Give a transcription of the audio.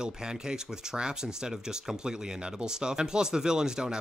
Pancakes with traps instead of just completely inedible stuff. And plus the villains don't have